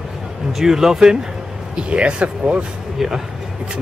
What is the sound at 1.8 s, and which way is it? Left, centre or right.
Speech, right.